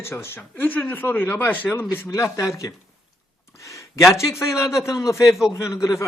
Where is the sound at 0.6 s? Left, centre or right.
Left.